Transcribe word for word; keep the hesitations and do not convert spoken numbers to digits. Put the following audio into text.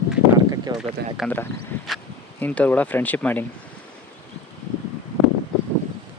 ನರಕಕ್ಕೆ ಹೋಗೋದು, ಯಾಕಂದ್ರೆ ಇಂಥವ್ರು ಕೂಡ ಫ್ರೆಂಡ್ಶಿಪ್ ಮಾಡೀನಿ.